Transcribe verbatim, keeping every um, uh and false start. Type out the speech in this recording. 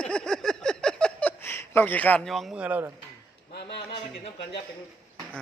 เรากี่ขานยองมือแล้วนั่น มามามามากินน้ำกันอย่าเป็น